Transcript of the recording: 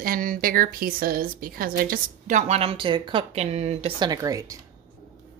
In bigger pieces because I just don't want them to cook and disintegrate.